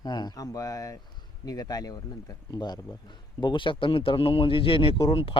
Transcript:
आंबा निघत आल्यावर नंतर. बरं बरं बघू शकता मित्रांनो, म्हणजे जेणेकरून.